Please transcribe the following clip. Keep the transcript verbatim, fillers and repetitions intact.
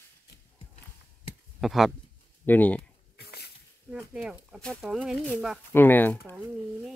นภัสอยู่นี่ นับแล้วเอาพอตองไว้นี่เห็นบ่ แม่น ตองมีแม่